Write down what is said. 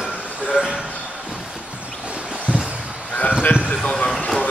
C'est la vie. Mais la tête, c'est dans un mouchoir.